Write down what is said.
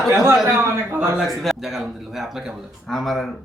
ব্যবহারটা অনেক ভালো লাগছে। যাক আলহামদুলিল্লাহ। ভাই আপনার কেমন লাগছে? আমার।